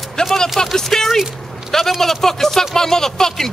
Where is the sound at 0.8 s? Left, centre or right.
Centre.